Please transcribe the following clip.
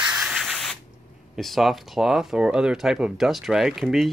A soft cloth or other type of dust rag can be